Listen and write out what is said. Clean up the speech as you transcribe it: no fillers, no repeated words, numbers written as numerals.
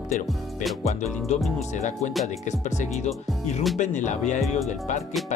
Pero cuando el Indominus se da cuenta de que es perseguido, irrumpe en el aviario del parque.